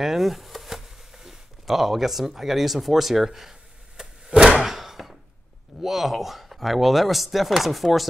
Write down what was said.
And, oh, I got to use some force here. Whoa. All right, well, that was definitely some force